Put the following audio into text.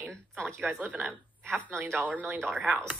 It's not like you guys live in a $500,000, $1 million house.